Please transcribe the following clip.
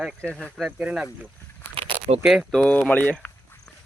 Like, share, subscribe કરી નાખજો. Okay, તો મળીએ.